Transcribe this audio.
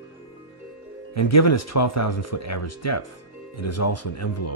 And given its 12,000-foot average depth, it is also an envelope.